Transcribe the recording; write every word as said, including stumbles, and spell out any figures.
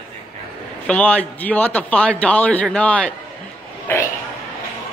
Come on, do you want the five dollars or not?